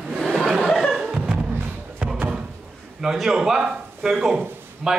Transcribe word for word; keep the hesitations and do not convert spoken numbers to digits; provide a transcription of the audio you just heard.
Nói nhiều quá. Thế cùng mày.